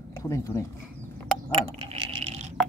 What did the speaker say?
取れん取れん。あらら。